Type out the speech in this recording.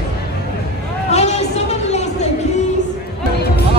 All right, somebody lost their keys.